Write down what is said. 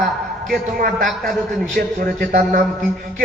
কে তোমার ডাক্তার হতে নিষেধ করেছে তার নাম কি? কে?